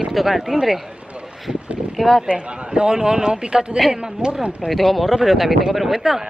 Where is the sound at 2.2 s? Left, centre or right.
Right.